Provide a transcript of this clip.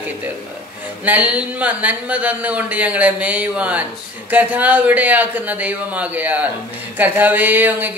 തീർന്നത്. നന്മ തന്നുകൊണ്ട് ഞങ്ങളെ മേയുവാൻ കർത്താവ് ഇടയാക്കുന്ന ദൈവമാകയാൽ കർത്താവേ, അങ്ങേക്ക്.